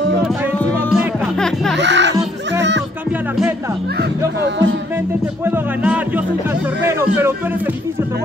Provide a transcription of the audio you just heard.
Idiota, encima feca. No tiene más expertos, cambia la jeta. Loco, fácilmente te puedo ganar. Yo soy Canserbero, pero tú eres edificio, te voy